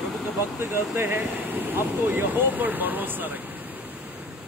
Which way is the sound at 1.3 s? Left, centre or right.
Right.